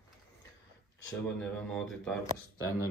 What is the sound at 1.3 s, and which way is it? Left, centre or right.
Speech, centre.